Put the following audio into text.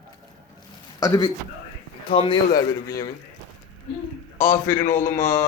Hadi bir thumbnail ver beni Bünyamin. Aferin oğluma.